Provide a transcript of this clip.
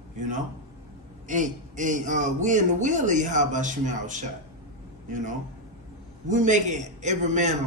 You know? And we in the will of Yahweh Shemel Shai. You know? We making every man a